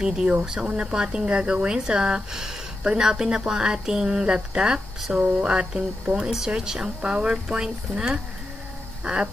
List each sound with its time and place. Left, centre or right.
0.0 s speech: centre